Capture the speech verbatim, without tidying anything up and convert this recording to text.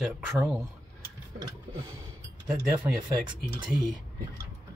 Up chrome. That definitely affects E T.